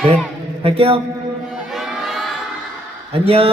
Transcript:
네, 갈게요. 안녕.